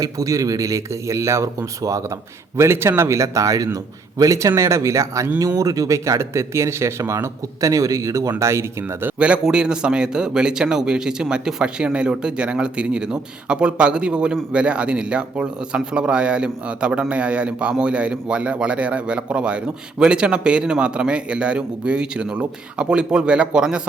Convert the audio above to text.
പുതിയൊരു വീഡിയോയിലേക്ക് എല്ലാവർക്കും സ്വാഗതം. വെളിച്ചെണ്ണ വില താഴുന്നു. വെളിച്ചെണ്ണയുടെ വില 500 രൂപയ്ക്ക് അടുത്തെത്തിയതിന് ശേഷമാണ് കുത്തനെ ഒരു ഇടിവുണ്ടായിരിക്കുന്നത്. വില കൂടിയിരുന്ന സമയത്ത് വെളിച്ചെണ്ണ ഉപേക്ഷിച്ച് മറ്റ് ഭക്ഷ്യ എണ്ണയിലോട്ട് ജനങ്ങൾ തിരിഞ്ഞിരുന്നു. അപ്പോൾ പകുതി പോലും വില അതിനില്ല. അപ്പോൾ സൺഫ്ലവർ ആയാലും തവിടെണ്ണയായാലും പാം ഓയിലായാലും വളരെയേറെ വിലക്കുറവായിരുന്നു. വെളിച്ചെണ്ണ പേരിന് മാത്രമേ എല്ലാവരും ഉപയോഗിച്ചിരുന്നുള്ളൂ. അപ്പോൾ ഇപ്പോൾ വില കുറഞ്ഞ